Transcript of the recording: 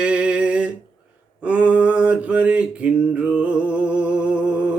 ஆர்ப்பரிக்கின்றோ.